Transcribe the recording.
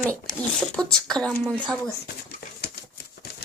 이 스포츠카를 한번 사보겠습니다.